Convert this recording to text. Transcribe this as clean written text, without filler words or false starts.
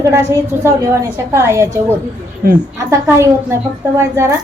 इकडं अशा इचू चावल्या अशा काळा याच्या वर. आता काही होत नाही, फक्त वाय जरा.